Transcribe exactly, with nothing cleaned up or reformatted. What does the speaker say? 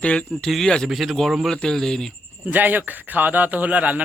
তেল ঠিকই আছে, বেশি একটু গরম বলে তেল দেয়নি। যাই হোক, খাওয়া দাওয়া তো হলো, রান্না।